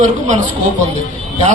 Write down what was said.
వరకు మన స్కోప్ ఉంది.